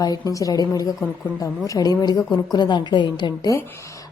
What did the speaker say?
బయట నుంచి రెడీమేడ్గా కొనుక్కుంటాము. రెడీమేడ్గా కొనుక్కునే దాంట్లో ఏంటంటే